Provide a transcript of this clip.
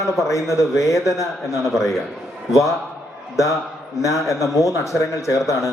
പറയുന്നത് വേദന എന്നാണ് പറയുക. വ, ദ, ന എന്ന മൂന്ന് അക്ഷരങ്ങൾ ചേർത്താണ്.